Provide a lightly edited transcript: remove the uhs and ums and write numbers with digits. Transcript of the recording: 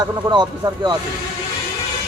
এখনো কোনো অফিসার কেউ আসেনি।